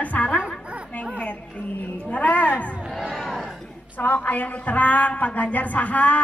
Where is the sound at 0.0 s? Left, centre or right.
Left.